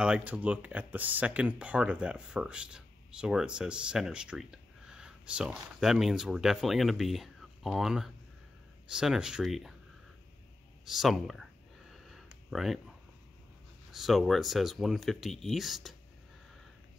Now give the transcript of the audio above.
I like to look at the second part of that first. So where it says Center Street. So that means we're definitely going to be on Center Street somewhere, right? So where it says 150 East,